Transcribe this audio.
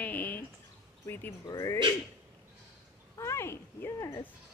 Pretty bird. Hi, yes.